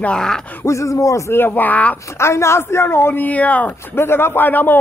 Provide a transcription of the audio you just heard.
Which is more safer. I not stay around here. Better go find a